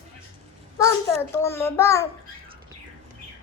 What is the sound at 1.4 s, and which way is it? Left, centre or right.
Speech, centre.